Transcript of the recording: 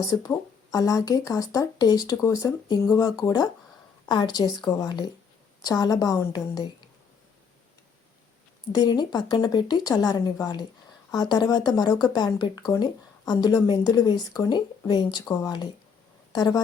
పసుపు, అలాగే కాస్త టేస్ట్ కోసం ఇంగువ కూడా యాడ్ చేసుకోవాలి. చాలా బాగుంటుంది. దీనిని పక్కన పెట్టి చల్లారనివ్వాలి. ఆ తర్వాత మరొక ప్యాన్ పెట్టుకొని అందులో మెంతులు వేసుకొని వేయించుకోవాలి. తర్వాత.